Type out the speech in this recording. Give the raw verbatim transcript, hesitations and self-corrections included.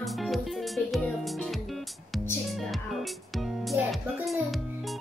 Post in the beginning of the channel. Check that out. Yeah, we're gonna.